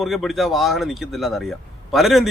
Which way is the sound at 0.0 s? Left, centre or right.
Centre.